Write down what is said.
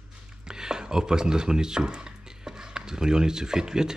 Aufpassen, dass man ja nicht zu fett wird.